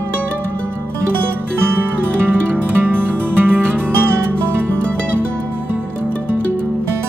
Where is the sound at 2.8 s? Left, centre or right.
Right.